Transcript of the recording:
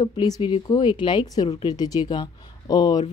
तो please video को एक लाइक ज़रूर कर दीजिएगा और।